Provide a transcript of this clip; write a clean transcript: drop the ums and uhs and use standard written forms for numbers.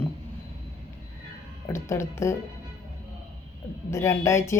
എടുത്തെടുത്ത് ഇത് രണ്ടാഴ്ച.